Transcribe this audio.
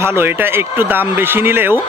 ভালো, এটা একটু দাম বেশি নিলেও।